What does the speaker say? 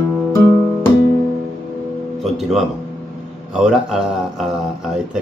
Continuamos. Ahora a esta.